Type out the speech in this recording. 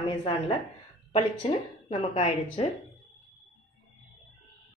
அமேசானில் பளிச்சுன்னு நமக்கு ஆயிடுச்சு.